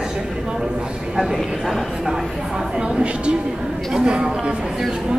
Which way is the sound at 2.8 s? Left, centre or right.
Right.